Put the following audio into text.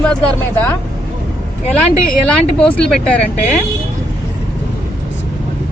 శ్రీనివాస్ గారి మీద ఎలాంటి పోస్టులు పెట్టారంటే.